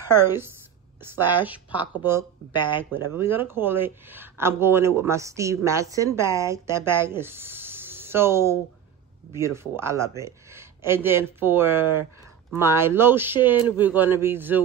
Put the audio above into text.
Purse slash pocketbook bag, whatever we're gonna call it. I'm going in with my Steve Madsen bag. That bag is so beautiful. I love it. And then for my lotion, we're going to be